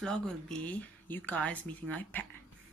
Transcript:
Vlog will be you guys meeting my pet.